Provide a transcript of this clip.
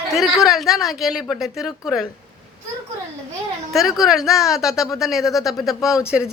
திருக்குறள் தான் நான் கேள்விப்பட்டேன். திருக்குறள். திருக்குறள்ல வேற என்ன? திருக்குறள் தான் தத்த பத்தன்னு ஏதோ தப்பு தப்பா உச்சரிச்சு.